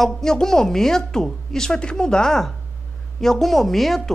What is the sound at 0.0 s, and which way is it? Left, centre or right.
A woman's voice, centre.